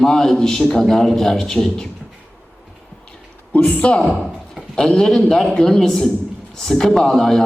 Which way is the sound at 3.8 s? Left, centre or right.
Left.